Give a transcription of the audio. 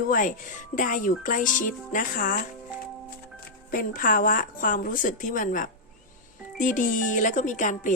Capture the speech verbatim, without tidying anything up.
ด้วย ได้อยู่ใกล้ชิดนะคะ เป็นภาวะความรู้สึกที่มันแบบดีๆ แล้วก็มีการเปลี่ยน